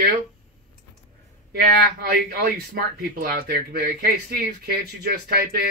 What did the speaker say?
Yeah, all you smart people out there can be like, hey, Steve, can't you just type in